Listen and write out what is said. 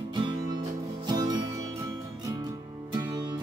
(no speech)